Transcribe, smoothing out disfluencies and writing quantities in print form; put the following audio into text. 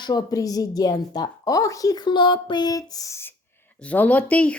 Президента. Ох і хлопець! Золотий.